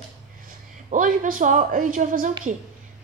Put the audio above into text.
Hoje, pessoal, a gente vai fazer o quê?